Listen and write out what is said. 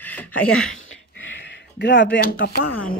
Ayan. Grabe ang kapal.